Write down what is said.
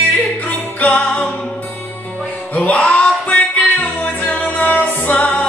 К рукам, вот бы к людям.